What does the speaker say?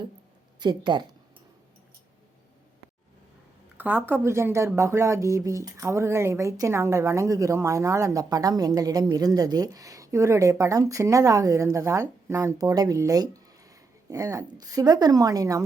சித்தர். காக்கபுஜண்டர் பகுலாதேவி அவர்களை வைத்து நாங்கள் வணங்குகிறோம். அதனால் அந்த படம் எங்களிடம் இருந்தது. இவருடைய படம் சின்னதாக இருந்ததால் நான் போடவில்லை. சிவபெருமானின்.